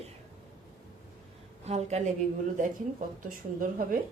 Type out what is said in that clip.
হালকা navy blue, দেখেন কত সুন্দর হবে।